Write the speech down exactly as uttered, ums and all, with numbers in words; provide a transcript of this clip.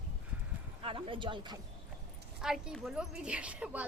আর আমরা জল খাই। আর কি বলবো, ভিডিওটা।